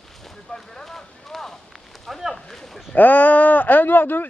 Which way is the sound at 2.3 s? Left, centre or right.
Centre.